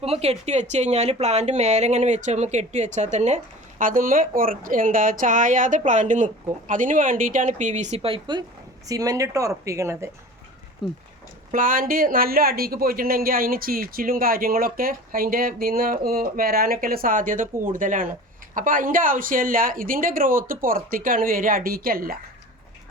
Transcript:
കെട്ടി വെച്ച് കഴിഞ്ഞാൽ പ്ലാന്റ് മേലെ ഇങ്ങനെ വെച്ച് നമ്മൾ കെട്ടി വെച്ചാൽ തന്നെ അതുമ്മ എന്താ ചായാതെ പ്ലാന്റ് നിൽക്കും. അതിന് വേണ്ടിയിട്ടാണ് PVC pipe cement ഇട്ട് ഉറപ്പിക്കണത്. പ്ലാന്റ് നല്ല അടിക്ക് പോയിട്ടുണ്ടെങ്കിൽ അതിന് ചീച്ചിലും കാര്യങ്ങളൊക്കെ അതിന്റെ ഇതിൽ നിന്ന് വരാനൊക്കെയുള്ള സാധ്യത കൂടുതലാണ്. അപ്പോൾ അതിന്റെ ആവശ്യമല്ല. ഇതിന്റെ ഗ്രോത്ത് പുറത്തേക്കാണ് വരിക, അടിക്കല്ല.